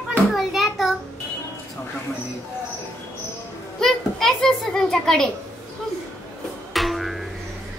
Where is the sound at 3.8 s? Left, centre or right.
Centre.